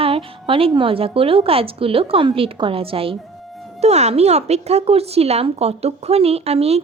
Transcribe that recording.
আর অনেক মজা করেও কাজগুলো কমপ্লিট করা যায়। তো আমি অপেক্ষা করছিলাম কতক্ষণে আমি এই